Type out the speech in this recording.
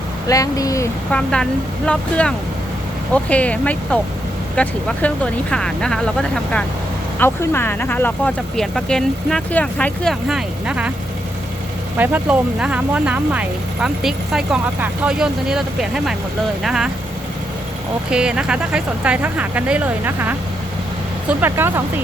แรงดีความดันรอบเครื่อง โอเค ไม่ตกก็ถือว่าเครื่องตัวนี้ผ่านนะคะ เราก็จะทำการเอาขึ้นมานะคะ เราก็จะเปลี่ยนประเก็นหน้าเครื่องท้ายเครื่องให้นะคะ ใบพัดลมนะคะหม้อน้ำใหม่ปั๊มติ๊กไส้กรองอากาศท่อย่นตัวนี้เราจะเปลี่ยนให้ใหม่หมดเลยนะคะ โอเคนะคะ ถ้าใครสนใจทักหากันได้เลยนะคะ 08924